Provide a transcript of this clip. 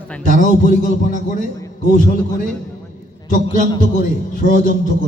তারাও পরিকল্পনা করে, কৌশল করে, চক্রান্ত করে, ষড়যন্ত্র করে।